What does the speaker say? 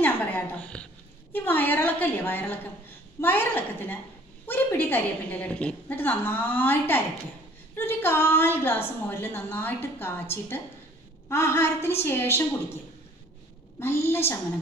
ഞാൻ പറയാട്ടോ, ഈ വയറിളക്കല്ലേ, വയറിളക്കത്തിന് ഒരു പിടി കരിവേപ്പിന്റെ ഇല എടുക്കുക, എന്നിട്ട് നന്നായിട്ട് അരയ്ക്കുക. ഒരു 1/4 ഗ്ലാസ് മോരിൽ നന്നായിട്ട് കാച്ചിട്ട് ആഹാരത്തിന് ശേഷം കുടിക്കുക. നല്ല ശമനം.